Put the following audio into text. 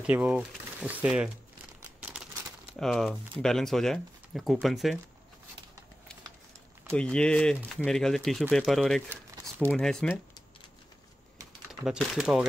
कि वो उससे बैलेंस हो जाए कूपन से। तो ये मेरे ख्याल से टिश्यू पेपर और एक स्पून है इसमें, थोड़ा चिपचिपा हो गया।